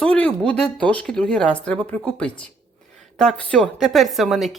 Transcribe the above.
Солью буде трошки другий раз, треба прикупити. Так, все, тепер це в мене.